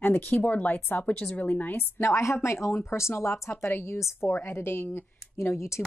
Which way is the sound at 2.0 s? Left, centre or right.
Left.